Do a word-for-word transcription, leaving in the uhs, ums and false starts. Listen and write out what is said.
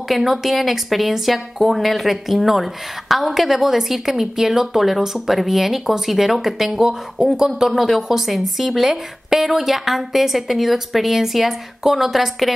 Que no tienen experiencia con el retinol, aunque debo decir que mi piel lo toleró súper bien y considero que tengo un contorno de ojo sensible, pero ya antes he tenido experiencias con otras cremas.